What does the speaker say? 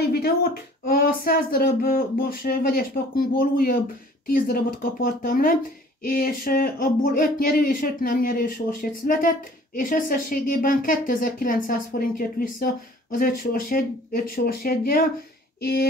Videót a 100 darabos vegyes pakkunkból újabb 10 darabot kapartam le, és abból 5 nyerő és 5 nem nyerő sorsjegy született, és összességében 2900 forint jött vissza az 5 sorsjeggyel.